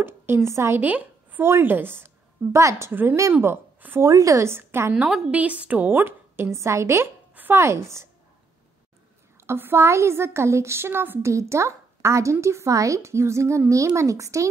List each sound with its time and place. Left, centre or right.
0.0 s speech: right
0.7 s a sound: right
1.4 s a woman's voice: right
2.9 s a woman's voice: right
4.0 s speech: right
4.9 s a woman's voice: centre; by 7.1 s right
7.3 s a sound: right
7.6 s speech: right
9.5 s speech: right